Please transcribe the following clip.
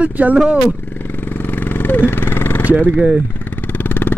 चलो चढ़ गए।